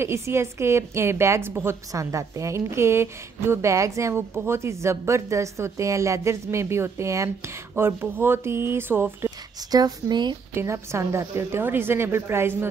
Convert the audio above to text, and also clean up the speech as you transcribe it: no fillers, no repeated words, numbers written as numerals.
ECS के bags बहुत पसंद आते हैं। इनके जो बैग्स हैं वो बहुत ही ज़बरदस्त होते हैं, लेदर्स में भी होते हैं और बहुत ही सॉफ्ट स्टफ़ में देना पसंद आते होते हैं और रीज़नेबल प्राइस में।